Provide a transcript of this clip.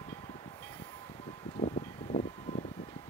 (no speech)